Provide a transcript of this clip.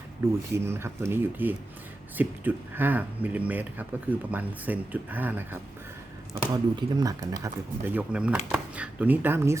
ดูอีกทีนึงนะครับ ตัวนี้อยู่ที่ 10.5มิลลิเมตรครับ ก็คือประมาณเซนจุด5นะครับ แล้วก็ดูที่น้ำหนักกันนะครับ เดี๋ยวผมจะยกน้ำหนัก ตัวนี้ด้ามนี้